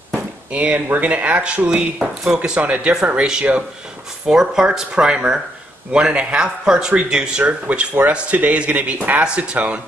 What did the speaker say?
And we're going to actually focus on a different ratio, 4 parts primer, 1.5 parts reducer, which for us today is going to be acetone.